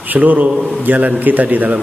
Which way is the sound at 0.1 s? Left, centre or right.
Right.